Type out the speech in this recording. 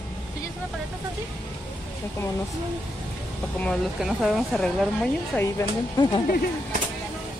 ¿Tú una paleta así? O sea, como los que no sabemos arreglar moños, ahí venden.